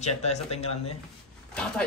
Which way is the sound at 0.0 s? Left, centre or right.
Centre.